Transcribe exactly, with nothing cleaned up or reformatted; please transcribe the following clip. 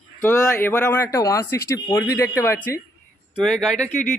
তো দাদা, এবার আমরা একটা one sixty four V দেখতে পাচ্ছি। তো এই গাড়িটা কি?